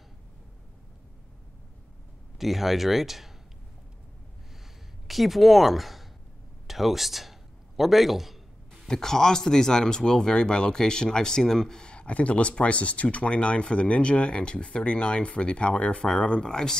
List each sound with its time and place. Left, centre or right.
2.3 s speech: centre
5.0 s a man's voice: centre
8.8 s speech: centre
11.9 s speech: left